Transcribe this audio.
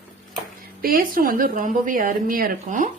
டேஸ்டும் வந்து ரொம்பவே அருமையா இருக்கும்.